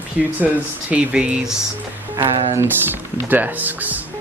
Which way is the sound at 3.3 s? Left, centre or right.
Right.